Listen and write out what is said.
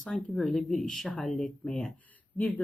Sanki böyle bir işi halletmeye, bir